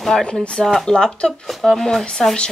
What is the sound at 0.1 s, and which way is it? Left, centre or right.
Speech, centre.